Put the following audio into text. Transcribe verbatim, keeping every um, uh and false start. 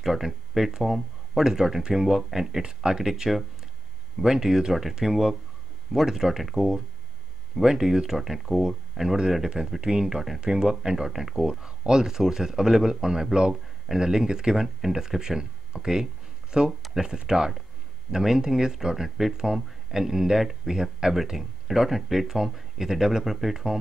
dot net Platform, what is dot net Framework and its architecture, when to use dot net Framework, what is dot net Core, when to use dot net Core, and what is the difference between dot net Framework and dot net Core. All the sources available on my blog and the link is given in description. Okay, so let's start. The main thing is dot net Platform, and in that we have everything. The dot net Platform is a developer platform.